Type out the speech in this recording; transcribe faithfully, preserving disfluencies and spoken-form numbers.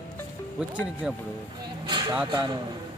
వచ్చి నిచ్చినప్పుడు సాతాను.